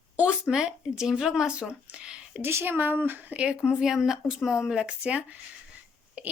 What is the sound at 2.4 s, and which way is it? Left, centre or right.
Speech, right.